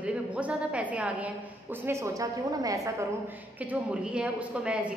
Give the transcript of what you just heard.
में बहुत ज़्यादा पैसे आ गए हैं। उसने सोचा क्यों ना मैं ऐसा करूं कि जो मुर्गी है उसको मैं।